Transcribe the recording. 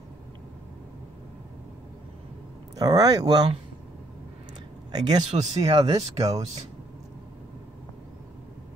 All right, well, I guess we'll see how this goes.